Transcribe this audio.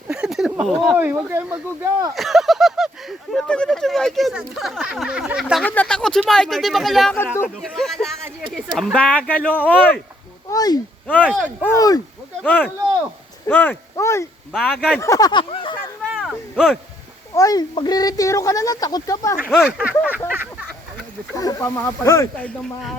Uy, huwag kayong maguga. Takot na takot si Michael, di makalakad do. Ang bagal, oh, oy! Oy! Oy! Oy! Huwag kayong magulo. Oy! Oy! Bagal! Bilisan mo! Oy! Oy! Magre-retiro ka na lang, takot ka pa. Oy! Gusto ko pa makapag-retire ng maayos.